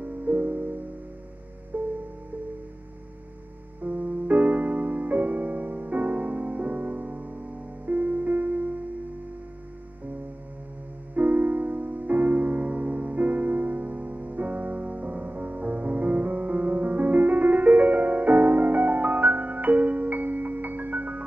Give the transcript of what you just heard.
(no speech)